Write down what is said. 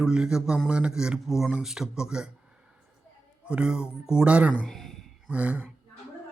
ഉള്ളിലേക്കൊക്കെ നമ്മൾ തന്നെ കയറി പോവാണ്. സ്റ്റെപ്പൊക്കെ ഒരു കൂടാരാണ്.